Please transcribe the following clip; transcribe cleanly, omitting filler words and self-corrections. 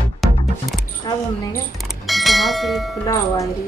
अब हमने जहाँ से खुला हुआ एरिया।